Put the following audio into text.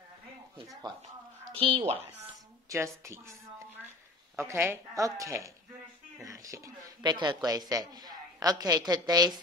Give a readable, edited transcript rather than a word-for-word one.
Is what? Tiwas Justice. Okay? Okay. Becker Gui said, okay, today's.